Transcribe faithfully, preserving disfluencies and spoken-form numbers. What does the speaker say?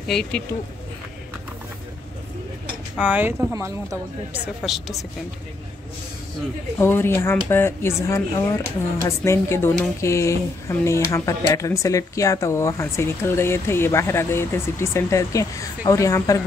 Eighty two आए तो हमारे मालूम होता वो गेट से फर्स्ट सेकंड। और यहाँ पर इजहान और हसनैन के दोनों के हमने यहाँ पर पैटर्न सेलेक्ट किया, तो वो वहाँ से निकल गए थे, ये बाहर आ गए थे सिटी सेंटर के। और यहाँ पर।